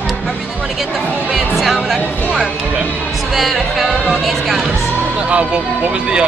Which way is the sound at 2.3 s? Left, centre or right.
Right.